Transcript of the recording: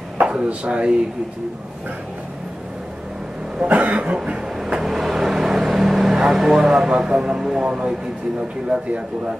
Selesai iki dina. Aku ora bakal nemu ana iki dina kila diaturake.